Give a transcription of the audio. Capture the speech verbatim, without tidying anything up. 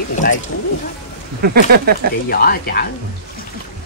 Tay cuốn. Chị võ chở.